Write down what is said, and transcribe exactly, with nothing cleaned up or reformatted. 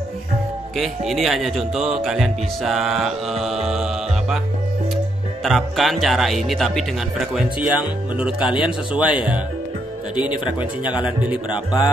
Oke, ini hanya contoh, kalian bisa eh, apa? Terapkan cara ini tapi dengan frekuensi yang menurut kalian sesuai ya. Jadi ini frekuensinya kalian pilih berapa.